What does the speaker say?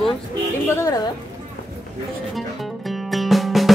ডিম কত করে?